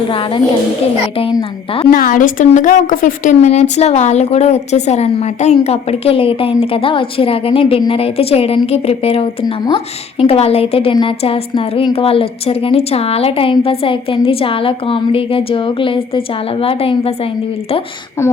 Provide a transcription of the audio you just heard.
రావడానికి అందుకే లేట్ అయిందంట. నిన్న ఆడిస్తుండగా ఒక 15 మినిట్స్లో వాళ్ళు కూడా వచ్చేసారనమాట. ఇంకా అప్పటికే లేట్ అయింది కదా, వచ్చి రాగానే డిన్నర్ అయితే చేయడానికి ప్రిపేర్ అవుతున్నాము. ఇంకా వాళ్ళైతే డిన్నర్ చేస్తున్నారు. ఇంకా వాళ్ళు వచ్చారు కానీ చాలా టైం పాస్ అయిపోయింది. చాలా కామెడీగా జోకులు వేస్తే చాలా బాగా టైం పాస్ అయింది వీళ్ళతో.